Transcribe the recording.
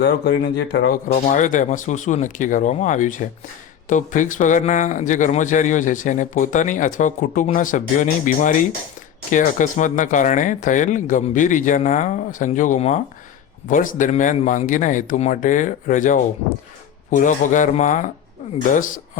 સુધારો કરીને જે ઠરાવ કરવામાં આવ્યો હતો, એમાં શું શું નક્કી કરવામાં આવ્યું છે? તો ફિક્સ પગારના જે કર્મચારીઓ છે એને પોતાની અથવા કુટુંબના સભ્યોની બીમારી કે અકસ્માતના કારણે થયેલ ગંભીર ઈજાના સંજોગોમાં વર્ષ દરમિયાન માંદગીના હેતુ માટે રજાઓ પૂરા પગારમાં 10.